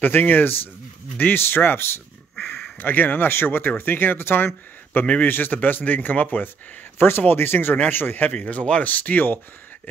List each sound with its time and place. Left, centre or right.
0.0 s speech: left
8.3 s speech: left